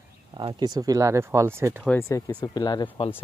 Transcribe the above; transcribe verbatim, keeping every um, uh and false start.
কিছু পিলারে ফল সেট হয়েছে, কিছু পিলারে ফল।